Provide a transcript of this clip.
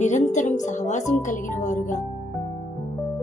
నిరంతరం సహవాసం కలిగిన వారుగా.